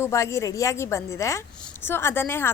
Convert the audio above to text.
ಆಗಿ ರೆಡಿಯಾಗಿ ಬಂದಿದೆ. ಸೊ ಅದನ್ನೇ.